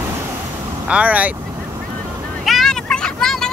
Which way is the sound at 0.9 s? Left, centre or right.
Centre.